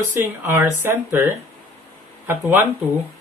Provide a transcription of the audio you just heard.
Using our center at 1, 2,